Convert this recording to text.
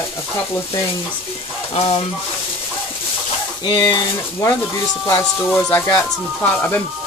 A couple of things. In one of the beauty supply stores, I got some product. I've been